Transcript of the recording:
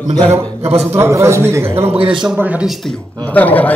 Mynta kaba sngewtynnat ka rai jong ngi ka long ba ngin ïa shong pat hadien shi taïew. Kata ka rai.